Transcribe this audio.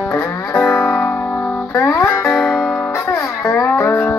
(no speech)